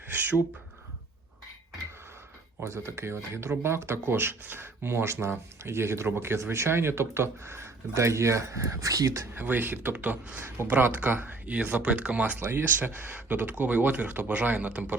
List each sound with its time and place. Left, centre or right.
0.1 s a sound: right
2.6 s speech: right
9.3 s speech: right
9.9 s speech: right
11.4 s speech: right
12.4 s speech: right
13.2 s speech: right